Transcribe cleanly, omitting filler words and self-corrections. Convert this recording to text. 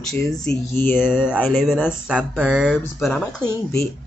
Yeah, I live in a suburbs, but I'm a clean bitch.